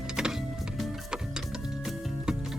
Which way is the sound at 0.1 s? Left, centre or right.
Centre.